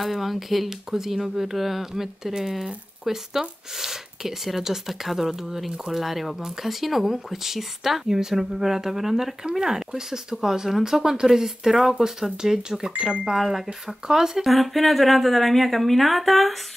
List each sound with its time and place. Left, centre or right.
0.0 s speech: centre
14.4 s speech: centre